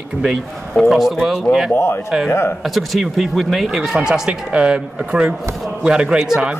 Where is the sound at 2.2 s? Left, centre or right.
Left.